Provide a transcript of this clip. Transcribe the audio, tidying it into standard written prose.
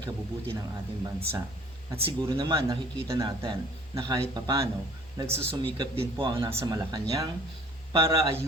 Ikabubuti ng ating bansa. At siguro naman nakikita natin na kahit papano, nagsusumikap din po ang nasa Malacanang para ayusin.